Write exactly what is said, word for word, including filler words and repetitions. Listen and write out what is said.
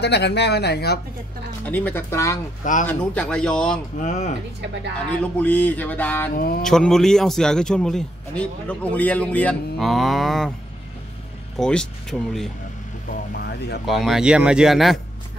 จากไหนกันแม่มาไหนครับ อันนี้มาจากตรัง ตรัง อันนู้นจากระยอง อ่า อันนี้ชัยบาดาล อันนี้ลพบุรีชัยบาดาล ชลบุรีเอาเสือคือชลบุรี อันนี้โรงเรียนโรงเรียน อ๋อโพลิสชลบุรี ผู้กองมาสิครับ กองมาเยี่ยมมาเยือนนะ